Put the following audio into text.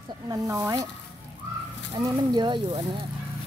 มันน้อย อันนี้มันเยอะอยู่อันเนี้ย